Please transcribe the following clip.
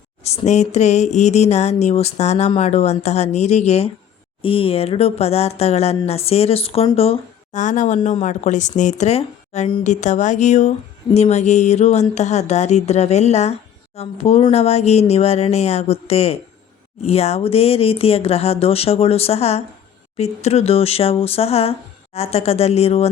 ಸ್ನೇಹಿತರೆ, ಈ ದಿನ ನೀವು ಸ್ನಾನ ಮಾಡುವಂತಹ ನೀರಿಗೆ ಈ ಎರಡು ಪದಾರ್ಥಗಳನ್ನು ಸೇರಿಸ್ಕೊಂಡು ಸ್ನಾನವನ್ನು ಮಾಡ್ಕೊಳ್ಳಿ ಸ್ನೇಹಿತರೆ. ಖಂಡಿತವಾಗಿಯೂ ನಿಮಗೆ ಇರುವಂತಹ ದಾರಿದ್ರ್ಯವೆಲ್ಲ ಸಂಪೂರ್ಣವಾಗಿ ನಿವಾರಣೆಯಾಗುತ್ತೆ. ಯಾವುದೇ ರೀತಿಯ ಗ್ರಹ ದೋಷಗಳು ಸಹ, ಪಿತೃದೋಷವೂ ಸಹ ಜಾತಕದಲ್ಲಿರುವ.